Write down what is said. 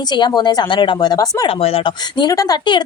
ചെയ്യാൻ പോകുന്നത് ചന്ദനം ഇടാൻ പോയതാ, ഭസ്മം ഇടാൻ പോയതാ കേട്ടോ. നീലൂട്ടൻ തട്ടിയെടുത്ത്.